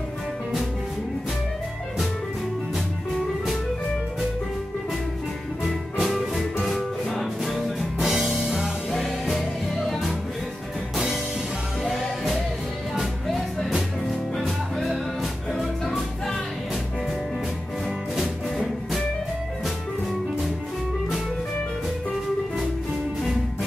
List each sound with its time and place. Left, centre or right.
5.6 s music: centre
8.5 s music: centre
8.9 s music: centre
11.8 s music: centre
14.4 s music: centre
18.6 s music: centre